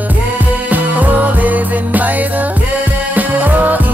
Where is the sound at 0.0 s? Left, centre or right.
Right.